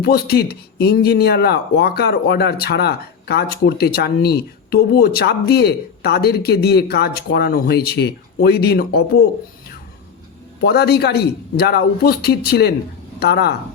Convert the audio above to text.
উপস্থিত ইঞ্জিনিয়াররা work order ছাড়া কাজ করতে চাননি, তবুও চাপ দিয়ে তাদেরকে দিয়ে কাজ করানো হয়েছে। ওই দিন পদাধিকারী যারা উপস্থিত ছিলেন তারা।